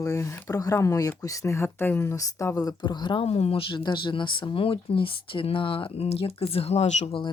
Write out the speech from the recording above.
Програму якусь негативну ставили програму, може, навіть на самотність, на як зглажували.